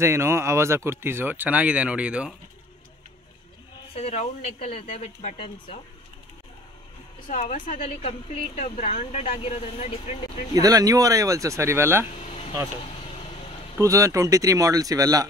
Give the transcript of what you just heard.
Design ಅವಾಜ kurtis ಚೆನ್ನಾಗಿದೆ ನೋಡಿ ಇದು. ಸೊ ಇದು ರೌಂಡ್ ನೆಕ್ ಅಲ್ಲಿ ಇರುತ್ತೆ with buttons. So ಅವಸಾದಲ್ಲಿ complete branded ಆಗಿರೋದ್ರಿಂದ ಡಿಫ್ರೆಂಟ್ ಡಿಫ್ರೆಂಟ್. ಇದೆಲ್ಲ new arrivals sir ಇವೆಲ್ಲ? ಹಾಂ sir. 2023 models ಇವೆಲ್ಲ.